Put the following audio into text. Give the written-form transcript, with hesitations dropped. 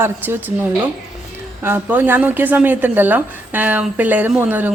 പറിച്ച് വെച്ചെന്നുള്ളൂ. അപ്പോൾ ഞാൻ നോക്കിയ സമയത്തുണ്ടല്ലോ പിള്ളേർ മൂന്നുപേരും.